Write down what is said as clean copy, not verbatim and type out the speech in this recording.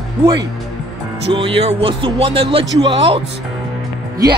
Wait, Junior was the one that let you out? Yeah,